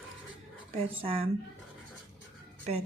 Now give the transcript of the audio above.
83 8